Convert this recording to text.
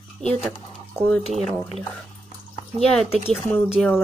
И вот такой вот иероглиф. Я таких мыл делала.